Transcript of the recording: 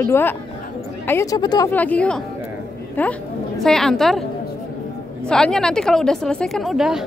Dua, ayo coba tawaf lagi yuk. Hah? Saya antar. Soalnya nanti kalau udah selesai kan udah.